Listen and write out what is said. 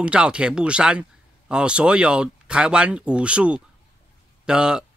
造铁布衫哦，所有台湾武术的。